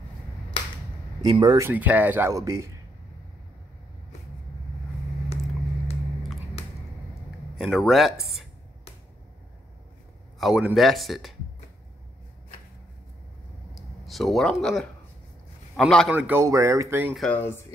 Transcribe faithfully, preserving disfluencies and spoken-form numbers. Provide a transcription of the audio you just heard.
Emergency cash, that would be. And the rest, I would invest it. So what I'm gonna, I'm not gonna go over everything 'cause